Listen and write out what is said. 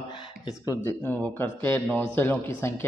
इसको वो करके नोज़लों की संख्या।